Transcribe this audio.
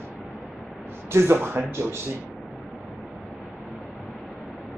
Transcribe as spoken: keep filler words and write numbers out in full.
这种恒久性。